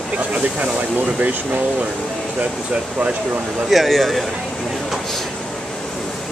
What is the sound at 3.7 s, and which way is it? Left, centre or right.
Speech, centre.